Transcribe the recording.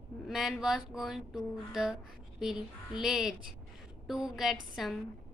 Man was going to the village to get some.